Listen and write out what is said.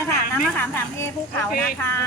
ค่ะน้ำมะขาม3A ภูเขานะคะ